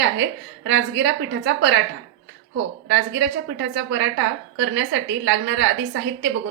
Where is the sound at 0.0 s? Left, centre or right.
Right.